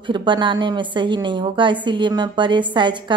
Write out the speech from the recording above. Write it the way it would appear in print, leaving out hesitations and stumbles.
फिर बनाने में सही नहीं होगा, इसीलिए मैं बड़े साइज का।